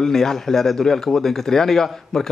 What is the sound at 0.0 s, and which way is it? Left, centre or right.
A man's voice, centre.